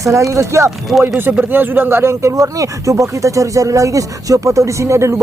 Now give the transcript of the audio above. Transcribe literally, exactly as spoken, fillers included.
Lagi guys ya. Wah, itu sepertinya sudah nggak ada yang keluar nih. Coba kita cari-cari lagi guys. Siapa tahu di sini ada lubang.